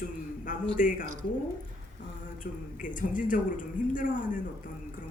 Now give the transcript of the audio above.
좀 마모돼 가고 좀 이렇게 정신적으로 좀 힘들어하는 어떤 그런.